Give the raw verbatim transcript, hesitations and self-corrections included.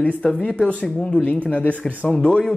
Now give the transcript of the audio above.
Lista V I P é o segundo link na descrição do YouTube.